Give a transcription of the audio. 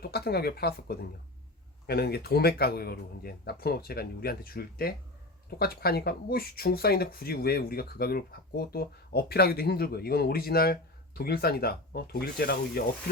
똑같은 가격에 팔았었거든요. 그러니까 이게 도매 가격으로 이제 납품업체가 이제 우리한테 줄 때 똑같이 파니까 뭐 중국산인데 굳이 왜 우리가 그 가격을 받고 또 어필하기도 힘들고요. 이건 오리지널 독일산이다, 독일제라고 이제 어필.